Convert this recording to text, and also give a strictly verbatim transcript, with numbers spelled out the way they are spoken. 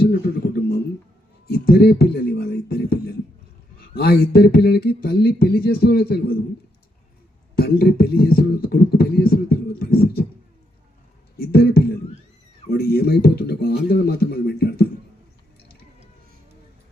ఉన్నటువంటి కుటుంబం, ఇద్దరే పిల్లలు ఇవాళ, ఇద్దరే పిల్లలు. ఆ ఇద్దరి పిల్లలకి తల్లి పెళ్లి చేస్తుందో తెలియదు, తండ్రి పెళ్లి చేస్తాడో, కొడుకు పెళ్లి చేస్తాడో తెలియదు పరిస్థితి వచ్చింది. ఇద్దరే పిల్లలు, వాడు ఏమైపోతుండే ఒక ఆందోళన మాత్రం మనం వెంటాడుతుంది.